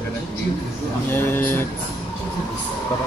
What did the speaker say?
ये।